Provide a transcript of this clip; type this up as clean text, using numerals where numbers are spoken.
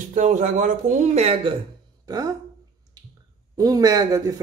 Estamos agora com 1 mega, tá? 1 mega de